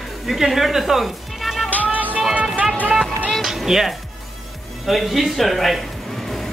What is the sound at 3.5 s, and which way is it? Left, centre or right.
Music, centre.